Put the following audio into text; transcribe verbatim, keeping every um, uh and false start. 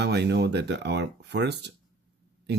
I know that our first.